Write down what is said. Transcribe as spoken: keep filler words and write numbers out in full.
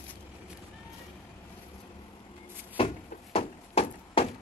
(no speech)